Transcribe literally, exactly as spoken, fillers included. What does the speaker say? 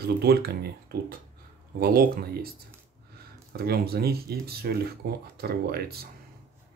Между дольками тут волокна есть. Рвем за них, и все легко отрывается.